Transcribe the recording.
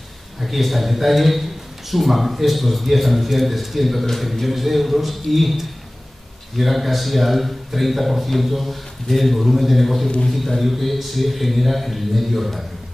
Aquí está el detalle. Suman estos 10 anunciantes 113 millones de euros y llegan casi al 30% del volumen de negocio publicitario que se genera en el medio radio.